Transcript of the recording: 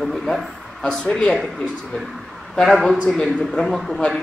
মহিলা অস্ট্রেলিয়া থেকে এসেছিলেন, তারা বলছিলেন যে ব্রহ্মকুমারী।